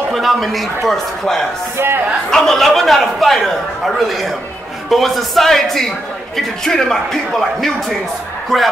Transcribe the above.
Oakland, I'ma need first class. Yes. I'm a lover, not a fighter. I really am. But when society gets to treating my people like mutants, grab.